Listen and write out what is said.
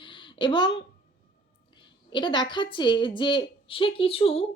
এবং এটা দেখাচ্ছে যে সে কিছু